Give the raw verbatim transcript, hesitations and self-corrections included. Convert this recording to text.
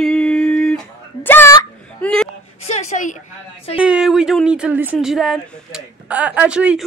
Da! So, so, so. We don't need to listen to that. Uh, actually.